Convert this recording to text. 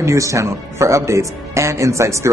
News Channel for updates and insights throughout.